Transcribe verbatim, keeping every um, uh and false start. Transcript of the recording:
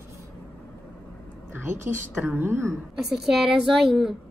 Ai, que estranho. Essa aqui era zoinho.